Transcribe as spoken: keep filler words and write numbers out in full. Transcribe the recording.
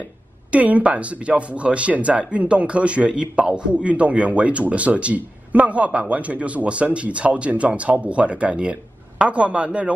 电影版是比较符合现在运动科学以保护运动员为主的设计，漫画版完全就是我身体超健壮、超不坏的概念。阿夸曼内容。